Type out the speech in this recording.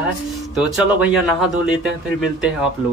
है। तो चलो भैया नहा धो लेते हैं, फिर मिलते हैं आप लोग।